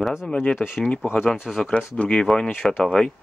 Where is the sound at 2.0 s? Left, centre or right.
Centre.